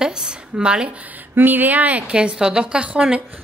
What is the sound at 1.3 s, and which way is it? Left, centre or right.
A woman's voice, right.